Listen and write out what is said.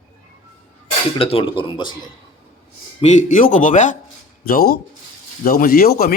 तिकडं तोंड करून बसलंय. मी येऊ का बाब्या? जाऊ जाऊ म्हणजे येऊ का मी?